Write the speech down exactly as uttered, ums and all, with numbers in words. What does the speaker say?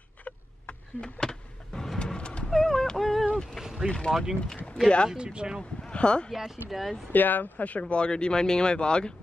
Are you vlogging? Yeah. YouTube channel? Huh? Yeah, she does. Yeah, hashtag vlogger. Do you mind being in my vlog?